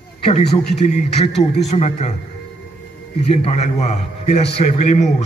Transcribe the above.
Car ils ont quitté l'île très tôt, dès ce matin. Ils viennent par la Loire, et la Sèvre et les Mauges.